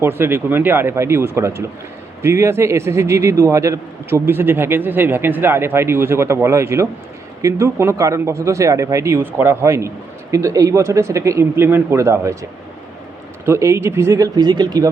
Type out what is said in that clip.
ফোর্সের রিক্রুটমেন্টে RFID use করা হচ্ছিলো। প্রিভিয়াসে এসএসসি জিডি 2024-এর যে ভ্যাকেন্সি, সেই ভ্যাকেন্সিতে আরএফআইডি ইউজের কথা বলা হয়েছিল, কিন্তু কোনো কারণবশত সেই আরএফআইডি ইউজ করা হয়নি। কিন্তু এই বছরে সেটাকে ইমপ্লিমেন্ট করে দেওয়া হয়েছে। তো এই যে ফিজিক্যাল কীভাবে